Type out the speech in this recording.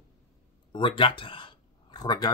Regatta.